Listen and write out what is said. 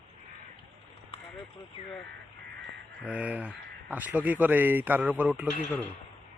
হ্যাঁ, আসলো কি করে এই তারের উপর উঠলো কি করে?